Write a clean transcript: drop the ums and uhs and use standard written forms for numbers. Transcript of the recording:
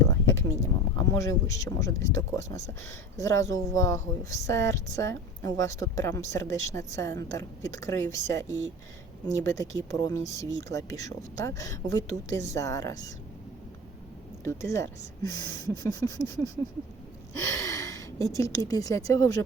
Як мінімум, а може вище, може десь до космоса. Зразу увагою в серце, у вас тут прям сердечний центр відкрився і ніби такий промінь світла пішов. Так? Ви тут і зараз. Тут і зараз. І тільки після цього вже.